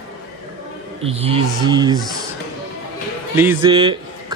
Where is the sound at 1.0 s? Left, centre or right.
Centre.